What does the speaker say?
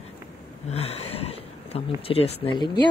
Там интересная легенда.